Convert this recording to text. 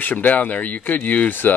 Them down there. You could use